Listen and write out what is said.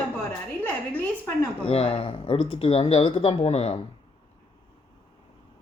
போறாரு இல்ல, ரிலீஸ் பண்ண போறாரு. எடுத்துட்டு அங்கே அதுக்கு தான் போனேன்.